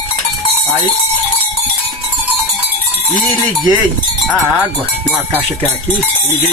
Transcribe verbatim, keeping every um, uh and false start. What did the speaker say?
Aí, e liguei a água numa caixa que era aqui, liguei.